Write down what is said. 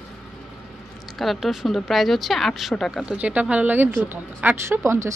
কালারটাও সুন্দর। প্রাইস হচ্ছে 800 টাকা। তো যেটা ভালো লাগে দ্রুত 850।